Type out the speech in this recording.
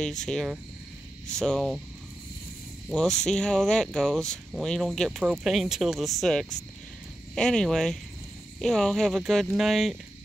Here. So we'll see how that goes. We don't get propane till the 6th. Anyway, you all have a good night.